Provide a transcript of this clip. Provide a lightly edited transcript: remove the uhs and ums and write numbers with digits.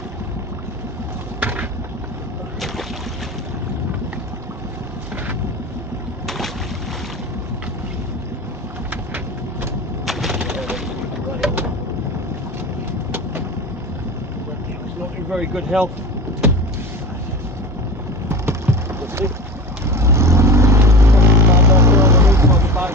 It's not in very good health. We'll see. Down here on the roof of the bike.